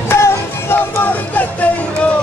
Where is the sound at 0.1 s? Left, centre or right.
Left.